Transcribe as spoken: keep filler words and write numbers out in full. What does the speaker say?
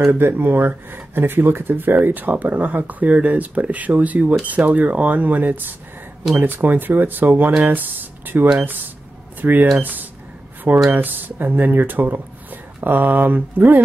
A bit more, and if you look at the very top, I don't know how clear it is, but it shows you what cell you're on when it's when it's going through it. So one S, two S, three S, four S, and then your total. Um, really.